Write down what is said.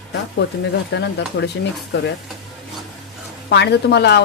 आता कोथिंबीर घातल्यानंतर थोडीशी मिक्स करूयात. पाणी जर तुम्हाला.